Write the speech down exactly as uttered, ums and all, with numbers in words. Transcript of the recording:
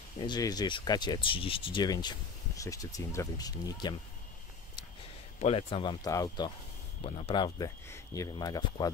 Jeżeli, jeżeli szukacie E trzydzieści dziewięć z sześciocylindrowym silnikiem, polecam Wam to auto, bo naprawdę nie wymaga wkładu.